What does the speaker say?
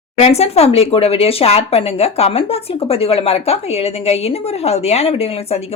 Friends and family கூட video share பண்ணுங்க. Comment பாக்ஸில் பதிவுகளை மறக்காம எழுதுங்க. இன்னும் ஒரு ஹெல்தியான வீடியோங்களை சந்திக்கும்.